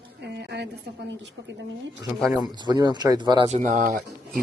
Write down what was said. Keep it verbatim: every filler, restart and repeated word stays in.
Y, Ale dostał pan jakieś powiadomienie? Czy Proszę panią, dzwoniłem wczoraj dwa razy na.